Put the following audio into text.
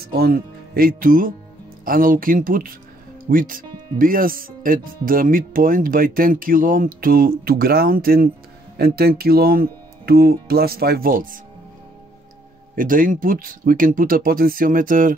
On A2 analog input with bias at the midpoint by 10 kiloohm to ground and 10 kiloohm to plus 5 volts. At the input we can put a potentiometer.